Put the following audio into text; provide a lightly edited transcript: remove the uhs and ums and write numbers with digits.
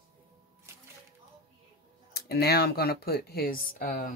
And now I'm going to put his